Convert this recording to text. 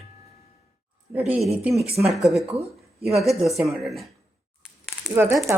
ನೋಡಿ, ಈ ರೀತಿ ಮಿಕ್ಸ್ ಮಾಡ್ಕೋಬೇಕು. ಇವಾಗ ದೋಸೆ ಮಾಡೋಣ. ಇವಾಗ.